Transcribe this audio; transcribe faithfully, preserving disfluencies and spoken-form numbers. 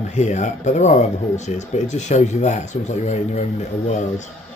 Here, but there are other horses, but it just shows you that it's almost like you're in your own little world.